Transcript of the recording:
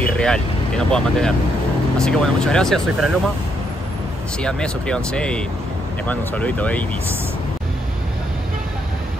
Irreal, que no puedan mantener. Así que bueno, muchas gracias, soy Fraloma. Síganme, suscríbanse y les mando un saludito, babies.